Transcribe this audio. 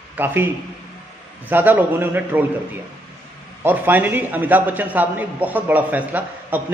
काफ़ी ज़्यादा लोगों ने उन्हें ट्रोल कर दिया और फाइनली अमिताभ बच्चन साहब ने एक बहुत बड़ा फैसला अपने।